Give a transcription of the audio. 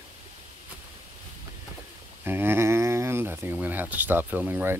And I think I'm going to have to stop filming right